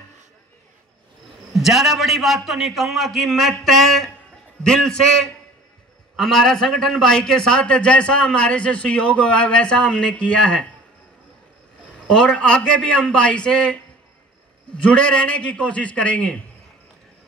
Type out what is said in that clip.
ज्यादा बड़ी बात तो नहीं कहूंगा कि मैं तय दिल से हमारा संगठन भाई के साथ है, जैसा हमारे से सहयोग हुआ है वैसा हमने किया है और आगे भी हम भाई से जुड़े रहने की कोशिश करेंगे।